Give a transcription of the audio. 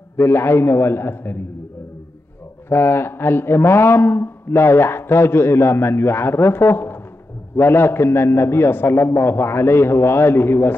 بالعين والأثر. فالإمام لا يحتاج إلى من يعرفه، ولكن النبي صلى الله عليه وآله.